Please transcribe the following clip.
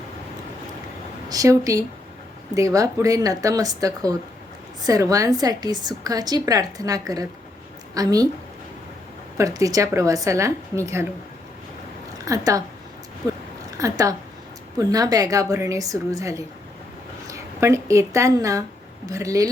शेवटी देवापुढे नतमस्तक होत सर्वांसाठी सुखाची प्रार्थना करत आम्ही परतीच्या प्रवासाला निघालो. आता पुन्हा बॅगा भरणे सुरू झाले. पण येताना भरलेल्या.